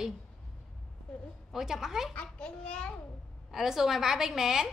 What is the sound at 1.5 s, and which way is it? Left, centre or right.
Speech, centre.